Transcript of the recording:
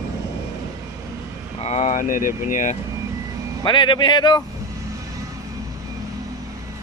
Mana dia punya? Mana dia punya tu?